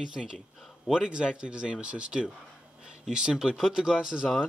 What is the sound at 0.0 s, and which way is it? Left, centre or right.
Speech, centre.